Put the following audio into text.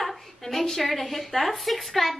And make sure to hit the subscribe.